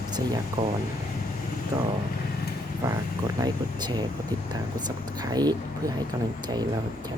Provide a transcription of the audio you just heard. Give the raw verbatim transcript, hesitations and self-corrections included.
ชยากร ก็ ฝากกดไลค์กดแชร์กดติดตามกด subscribe เพื่อให้กำลังใจเราจะ